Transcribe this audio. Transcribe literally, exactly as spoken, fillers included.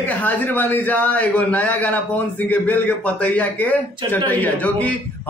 हाजिर बानी जा एगो नया गाना पवन सिंह के बेल के पतैया के चटैया, जो कि।